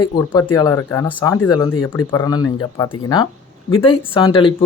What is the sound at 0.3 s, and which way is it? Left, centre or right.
Speech, centre.